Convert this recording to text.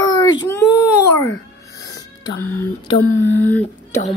There's more. Dum dum dum.